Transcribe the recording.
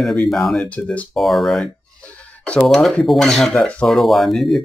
Going to be mounted to this bar, right? So a lot of people want to have that photo eye, maybe a